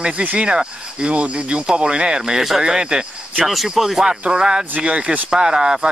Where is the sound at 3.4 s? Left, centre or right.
Centre.